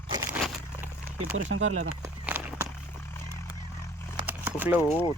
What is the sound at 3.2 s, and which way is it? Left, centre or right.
Vehicle, centre.